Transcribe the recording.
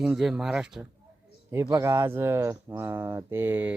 हिंद, जय महाराष्ट्र. हे बघा, आज ते.